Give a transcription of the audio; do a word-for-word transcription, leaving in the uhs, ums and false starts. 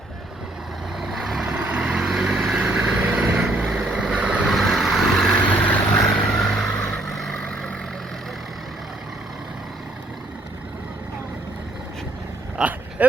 Ah,